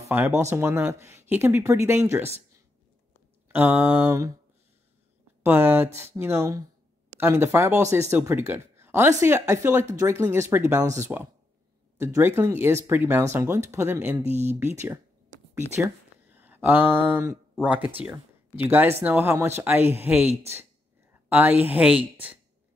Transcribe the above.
Fireballs and whatnot, he can be pretty dangerous. But, you know, I mean, the fireballs is still pretty good. Honestly, I feel like the Drakeling is pretty balanced as well. The Drakeling is pretty balanced. I'm going to put him in the B tier. B tier. Rocketeer. You guys know how much I hate.